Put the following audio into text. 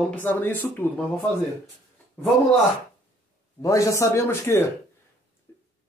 Não precisava nem isso tudo, mas vou fazer. Vamos lá. Nós já sabemos que